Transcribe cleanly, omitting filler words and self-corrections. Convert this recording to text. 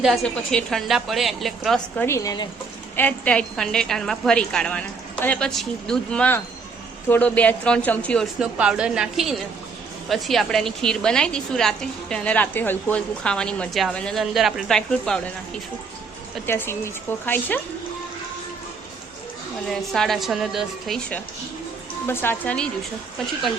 છે. પછી એ ઠંડા પડે એટલે ક્રશ કરીને એને એર ટાઈટ કન્ટેનરમાં ભરી કાઢવાના અને પછી દૂધમાં થોડો 2-3 ચમચી ઓટ્સનો પાવડર નાખીને પછી આપણે એની ખીર બનાવી દઈશું રાતે. તો એને રાતે હલકું હલકું ખાવાની મજા આવે અને અંદર આપણે dry fruit powder નાખીશું. અત્યારે શિવ હિંચકો ખાય છે અને 6:30 10 થઈ છે. બસ આ ચાલી રહ્યું છે. પછી.